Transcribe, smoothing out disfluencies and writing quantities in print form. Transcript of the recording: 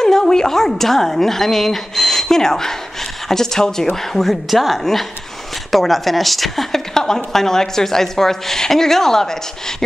Though we are done, I mean, you know, I just told you we're done, but we're not finished. I've got one final exercise for us, and you're gonna love it.